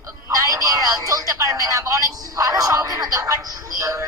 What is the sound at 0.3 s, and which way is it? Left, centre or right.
Telephone, right.